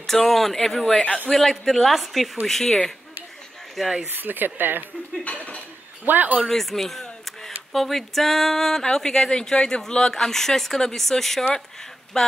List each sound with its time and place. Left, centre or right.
0.0 s a woman's voice: centre
3.8 s a woman's voice: centre
4.1 s speech: right
5.2 s dishes: left
6.0 s speech: right
6.4 s a sound: centre
7.7 s speech: centre